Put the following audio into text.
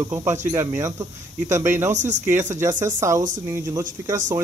Compartilhamento e também não se esqueça de acessar o sininho de notificações.